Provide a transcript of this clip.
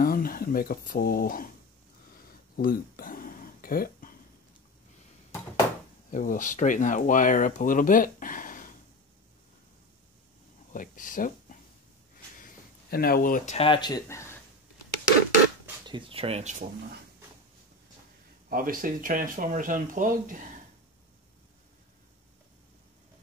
And make a full loop. Okay. I will straighten that wire up a little bit, like so. And now we'll attach it to the transformer. Obviously the transformer is unplugged.